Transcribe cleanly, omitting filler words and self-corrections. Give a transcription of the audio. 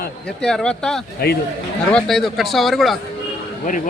ಜೊತೆ 65. 65. ಕಟ್ಸೋವರೆಗಳು.